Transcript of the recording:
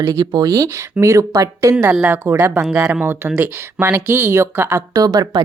తొలగిపోయి మీరు పట్టిందల్లా కూడా బంగారం అవుతుంది. మనకి ఈ యొక్క అక్టోబర్